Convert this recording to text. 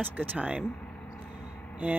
Alaska time.